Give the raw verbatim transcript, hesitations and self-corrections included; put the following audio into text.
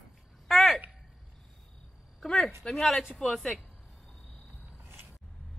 Eric, come here. Let me holler at you for a second.